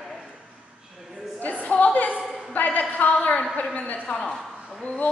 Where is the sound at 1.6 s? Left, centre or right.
Left.